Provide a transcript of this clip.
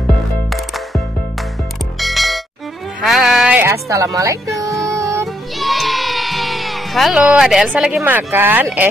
Hai, assalamualaikum. Halo, ada Elsa lagi makan.